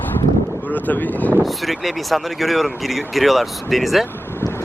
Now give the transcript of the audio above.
Burada tabii sürekli hep insanları görüyorum, giriyorlar denize.